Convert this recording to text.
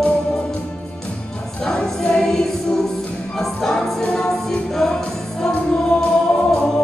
Останься, Иисус, останься навсегда со мной.